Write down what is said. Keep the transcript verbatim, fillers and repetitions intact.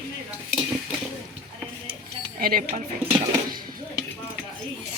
এটা perfect colour.